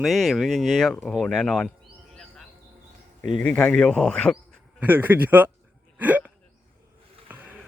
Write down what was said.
นี่มันอย่างนี้ครับ โอ้โห แน่นอน ปีขึ้นครั้งเดียวพอครับ ขึ้นเยอะ